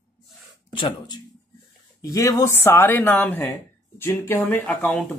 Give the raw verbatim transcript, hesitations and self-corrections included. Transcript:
चलो जी, ये वो सारे नाम हैं जिनके हमें अकाउंट।